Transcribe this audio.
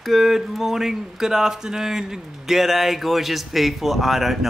Good morning, good afternoon, g'day gorgeous people. I don't know.